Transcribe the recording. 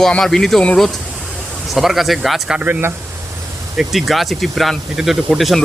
তো আমার বিনীত অনুরোধ সবার কাছে, গাছ কাটবেন না। একটি গাছ একটি প্রাণ, এটা তো একটা কোটেশন।